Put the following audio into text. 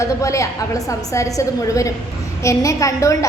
അതുപോലെയാ അവൾ സംസാരിച്ചത് മുഴുവനും. എന്നെ കണ്ടുകൊണ്ട്.